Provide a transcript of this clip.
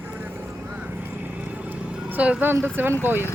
So இதுதான் வந்து சிவன் கோயில்.